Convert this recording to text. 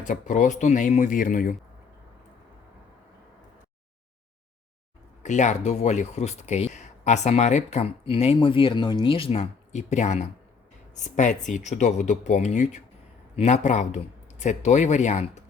Просто неймовірною. Кляр доволі хрусткий, а сама рибка неймовірно ніжна і пряна. Спеції чудово доповнюють. Направду, це той варіант,